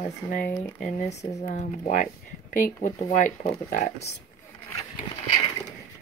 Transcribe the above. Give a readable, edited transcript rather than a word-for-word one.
It's made, and this is white, pink with the white polka dots.